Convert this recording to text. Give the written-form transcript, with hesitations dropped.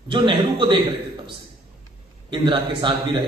जो नेहरू को देख रहे थे तब से, इंदिरा के साथ भी रहे।